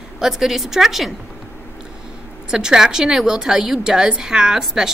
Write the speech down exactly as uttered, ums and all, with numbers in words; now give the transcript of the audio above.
Let's go do subtraction. Subtraction, I will tell you, does have special